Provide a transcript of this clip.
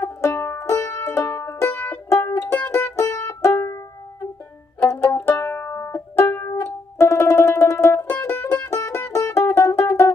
(no speech)